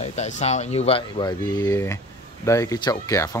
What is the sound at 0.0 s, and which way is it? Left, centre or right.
Speech, left.